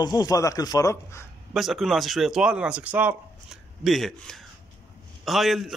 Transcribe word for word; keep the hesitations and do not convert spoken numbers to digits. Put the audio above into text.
مو في هذاك الفرق، بس اكو ناس شوي طوال وناس قصار بيها. هاي.